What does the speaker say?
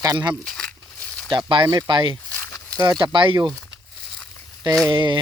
กันครับ จะไปไม่ไป ก็จะไปอยู่ แต่